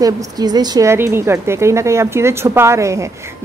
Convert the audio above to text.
चीज़ें शेयर ही नहीं करते, कहीं ना कहीं आप चीज़ें छुपा रहे हैं।